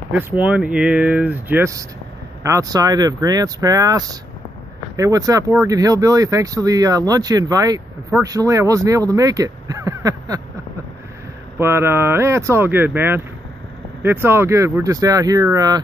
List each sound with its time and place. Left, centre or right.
0.1 s speech: centre
11.5 s speech: centre